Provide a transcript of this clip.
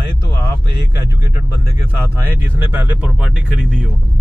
तो आप एक एजुकेटेड बंदे के साथ आए जिसने पहले प्रॉपर्टी खरीदी हो।